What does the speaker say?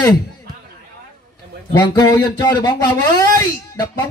Hoàng Cô dân cho được bóng vào với đập bóng.